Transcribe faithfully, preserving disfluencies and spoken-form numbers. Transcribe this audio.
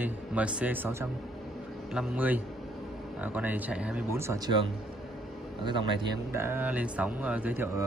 em xê sáu trăm năm mươi. À, con này chạy hai mươi bốn sở trường. À, cái dòng này thì em cũng đã lên sóng uh, giới thiệu.